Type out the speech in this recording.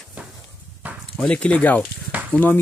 Olha que legal. O nome